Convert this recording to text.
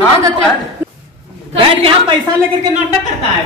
बैठ के यहाँ पैसा लेकर के नाटक करता है।